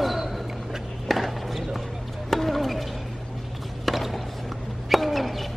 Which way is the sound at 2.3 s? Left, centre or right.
Centre.